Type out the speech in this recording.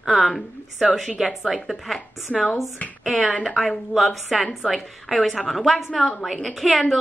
So she gets like the pet smells, and I love scents. Like I always have on a wax melt, I'm lighting a candle.